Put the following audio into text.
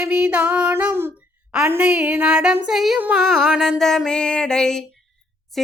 விதானம் அன்னை நடம் செய்யும் ஆனந்த மேடை.